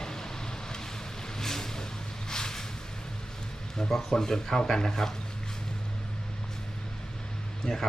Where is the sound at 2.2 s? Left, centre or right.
Left.